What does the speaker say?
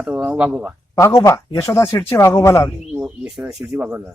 वाघोबा. वाघोबा, यशोदा सीडची वाघोबा लावली. यशोदा सीडची वाघोबा.